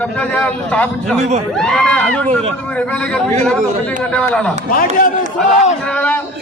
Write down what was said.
కబ్జా చేయాలని స్థాపించిన. ఎందుకంటే మీరు ఎమ్మెల్యే గెలిపించలేకపోతే బిల్డింగ్ కట్టేవాళ్ళు ఆడ. అది ఆపించిన కదా.